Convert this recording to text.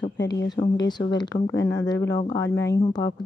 सब खैरियत से होंगे। So welcome to another vlog. आज मैं आई हूँ पाक।